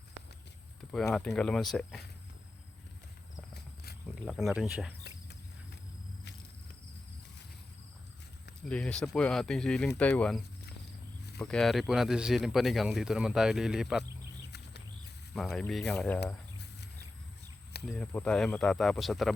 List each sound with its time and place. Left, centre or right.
0.9 s speech: centre
4.1 s speech: centre
8.6 s speech: centre
15.3 s speech: centre
16.2 s a sound: left
17.8 s speech: centre